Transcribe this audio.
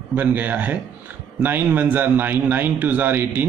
बन गया है। 9 1 ज़ार 9, 9 2 ज़ार 18।